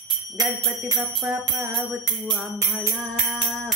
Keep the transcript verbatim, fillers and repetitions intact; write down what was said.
गणपती बाप्पा पाव तू आम्हाला.